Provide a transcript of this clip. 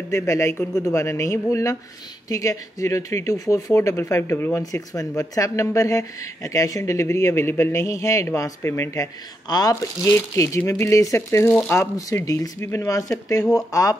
दें, bell icon को दबाना नहीं भूलना, ठीक है। 03244551161 व्हाट्सएप नंबर है। Cash on delivery available नहीं है, एडवांस पेमेंट है। आप ये केजी में भी ले सकते हो, आप मुझसे डील्स भी बनवा सकते हो, आप।